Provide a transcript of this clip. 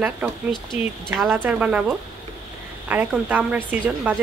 না, টক মিষ্টি ঝাল আচার বানাবো। আর এখন তো আমড়ার সিজন, বাজারে।